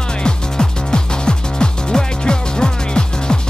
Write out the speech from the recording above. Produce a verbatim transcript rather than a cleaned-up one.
Wake your brain.